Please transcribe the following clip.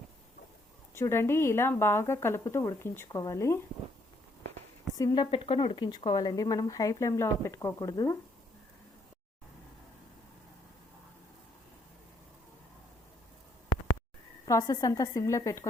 చూడండి, ఇలా బాగా కలుపుతూ ఉడికించుకోవాలి. సిమ్లో పెట్టుకొని ఉడికించుకోవాలండి, మనం హై ఫ్లేమ్లో పెట్టుకోకూడదు. ప్రాసెస్ అంతా సిమ్లో పెట్టుకొని.